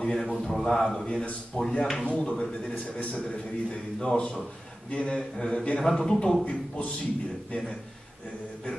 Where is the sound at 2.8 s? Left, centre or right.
Left.